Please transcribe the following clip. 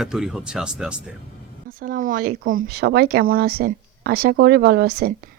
তৈরি হচ্ছে আস্তে আস্তে। আসসালামু আলাইকুম, সবাই কেমন আছেন? আশা করি ভালো আছেন।